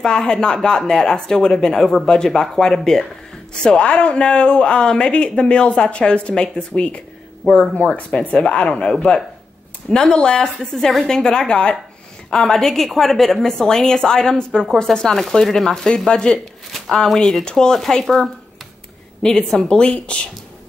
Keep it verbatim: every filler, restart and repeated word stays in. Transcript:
If I had not gotten that, I still would have been over budget by quite a bit. So I don't know. Uh, maybe the meals I chose to make this week were more expensive. I don't know. But nonetheless, this is everything that I got. Um, I did get quite a bit of miscellaneous items, but of course that's not included in my food budget. Uh, we needed toilet paper, needed some bleach.